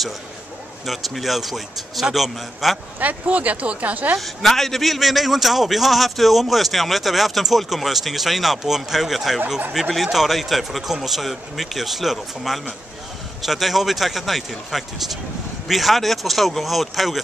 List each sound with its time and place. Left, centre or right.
0.8 s a man's voice: centre
3.0 s speech: right
4.2 s a man's voice: centre